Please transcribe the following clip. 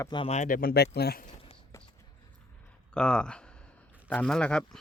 หน้าไม้เดมอนแบ็กนะ ก็ตามนั้นแหละครับ